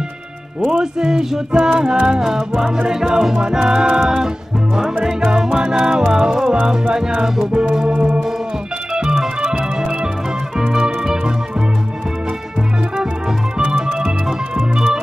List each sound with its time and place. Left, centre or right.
0.7 s a sound: centre
1.7 s music: centre
2.0 s a sound: centre
5.0 s music: centre
7.5 s organ: right
8.9 s music: centre
9.4 s organ: centre
10.7 s music: centre
13.6 s music: centre